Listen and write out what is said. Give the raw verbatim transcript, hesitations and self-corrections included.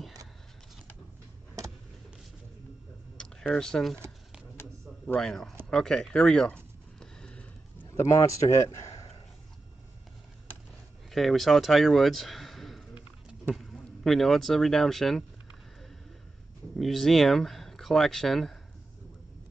Harrison, Rhino. Okay, here we go. The monster hit. Okay, we saw Tiger Woods. We know it's a redemption. Museum collection.